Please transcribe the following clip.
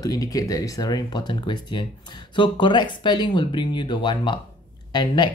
To indicate that it's a very important question. So correct spelling will bring you the 1 mark. And next.